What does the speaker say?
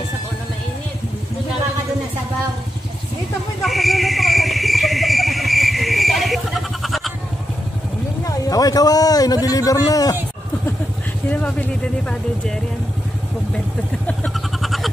Sabaw na mainit. Baka doon na sabaw. Dito mo, hindi ako nagluluto ka. Kaway, kaway! Na-deliver na! Sino mapilitan ni Father Jerry? Ano? Kumbento.